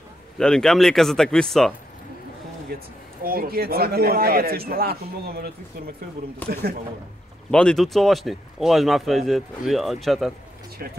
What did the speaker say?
Gyerünk, emlékezzetek vissza! Hú, geci. Geci, mert és már látom magam előtt, Viktor meg fölborul, mint a szaros. Bandi, tudsz olvasni? Olvasd már fel a chatet.